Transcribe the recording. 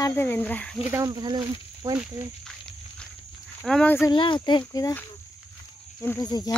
Tarde vendrá. Aquí estamos pasando un puente. Vamos a un lado, ten cuidado. Empecé ya.